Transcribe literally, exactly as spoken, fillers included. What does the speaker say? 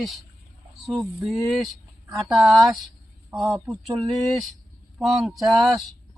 চব্বিশ, আঠাশ, পঁচল্লিশ, পঞ্চাশ।